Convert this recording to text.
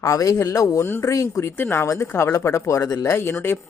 அவைகளில் ஒன்றையும் குறித்து நான் வந்து கவலைப்பட போகிறதில்ல. என்னுடைய